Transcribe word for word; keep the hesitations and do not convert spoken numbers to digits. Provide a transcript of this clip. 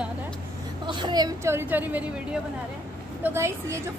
और ये चोरी चोरी मेरी वीडियो बना रहे हैं। तो गाइस ये जो।